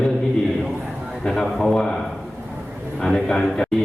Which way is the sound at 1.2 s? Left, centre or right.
Centre.